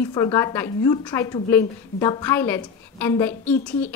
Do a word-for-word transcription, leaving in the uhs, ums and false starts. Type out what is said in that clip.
Forgot that you tried to blame the pilot and the E T.